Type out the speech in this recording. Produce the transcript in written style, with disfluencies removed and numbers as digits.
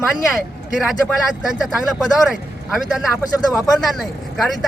मान्य आहे की राज्यपाल आज त्यांच्या चांगल्या पदावर आहेत, आम्ही त्यांना अपशब्द वापरणार नाही, कारण.